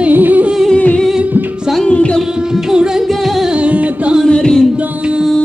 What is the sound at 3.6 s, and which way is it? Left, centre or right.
Music, right.